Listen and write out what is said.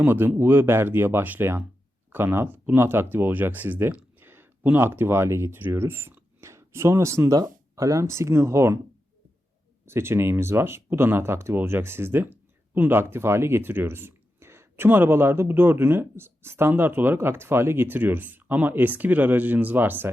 Okuyamadığım Uber diye başlayan kanal. Bu not aktif olacak sizde. Bunu aktif hale getiriyoruz. Sonrasında Alarm Signal Horn seçeneğimiz var. Bu da not aktif olacak sizde. Bunu da aktif hale getiriyoruz. Tüm arabalarda bu dördünü standart olarak aktif hale getiriyoruz. Ama eski bir aracınız varsa